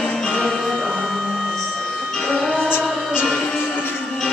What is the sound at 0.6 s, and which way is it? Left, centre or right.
Music, centre.